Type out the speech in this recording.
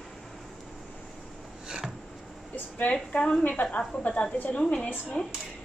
इस ब्रेड का मैं आपको बताते चलूँ, मैंने इसमें